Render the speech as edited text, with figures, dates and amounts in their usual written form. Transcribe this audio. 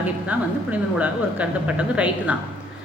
தான் வந்து புனித நூலாக ஒரு கருதப்பட்டது, ரைட்டு தான்.